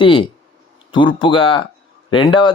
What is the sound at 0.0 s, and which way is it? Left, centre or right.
Speech, left.